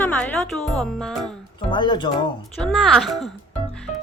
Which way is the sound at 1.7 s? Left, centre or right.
Centre.